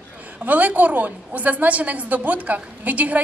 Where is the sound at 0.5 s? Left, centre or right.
Right.